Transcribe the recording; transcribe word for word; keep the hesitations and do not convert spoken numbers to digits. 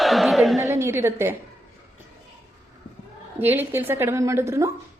ತುದಿಗಣ್ಣಲ್ಲೇ ನೀರಿರುತ್ತೆ. ಹೇಳಿದ ಕೆಲಸ ಕಡಿಮೆ ಮಾಡಿದ್ರು.